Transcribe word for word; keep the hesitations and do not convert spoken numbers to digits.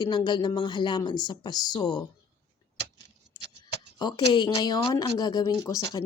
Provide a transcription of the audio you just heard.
Tinanggal ng mga halaman sa paso. Okay, ngayon ang gagawin ko sa